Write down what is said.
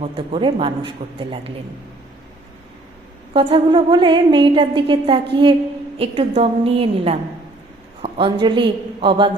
মতো করে মানুষ করতে লাগলেন। কথাগুলো বলে মেয়েটার দিকে তাকিয়ে একটু দম নিয়ে নিলাম। অঞ্জলি অবাক।